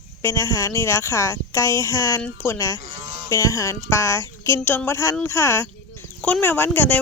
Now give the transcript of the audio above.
เป็นอาหารนี่ล่ะค่ะ ไก่ห่านพู้นนะ เป็นอาหารปลา กินจนบ่ทันค่ะ คุณแม่วันก็ได้